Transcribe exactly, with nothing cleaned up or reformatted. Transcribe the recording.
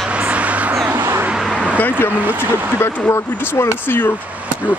Yeah. Thank you. I'm gonna let you go, get back to work. We just wanted to see your your.